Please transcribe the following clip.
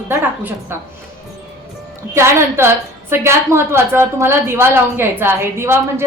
सुद्धा टाकू शकता. त्यानंतर सगळ्यात महत्त्वाचं, तुम्हाला दिवा लावून घ्यायचा आहे. दिवा म्हणजे